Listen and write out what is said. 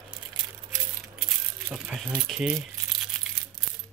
Open the key.